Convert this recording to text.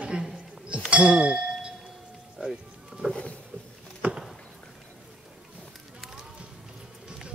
Allez.